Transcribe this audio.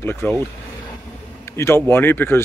Public road. You don't want it because